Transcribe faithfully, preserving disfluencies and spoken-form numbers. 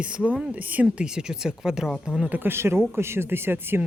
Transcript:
Крісло сім тисяч, оце квадратне, воно таке широке, шістдесят сім.